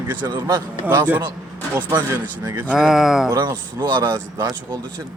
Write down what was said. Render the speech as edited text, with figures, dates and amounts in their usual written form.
Geçen ırmak daha sonra Osmancık'ın içine geçiyor. Ha. Oranın sulu arazisi daha çok olduğu için.